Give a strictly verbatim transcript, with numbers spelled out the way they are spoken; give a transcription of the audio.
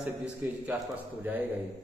से बीस के जी के आसपास तो जाएगा ही।